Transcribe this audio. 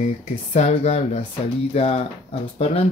Que salga la salida a los parlantes.